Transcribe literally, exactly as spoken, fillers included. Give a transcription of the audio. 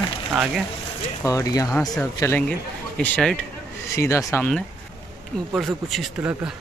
आगे, और यहाँ से अब चलेंगे इस साइड सीधा सामने। ऊपर से कुछ इस तरह का।